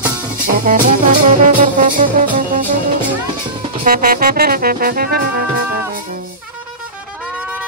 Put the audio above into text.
(no speech)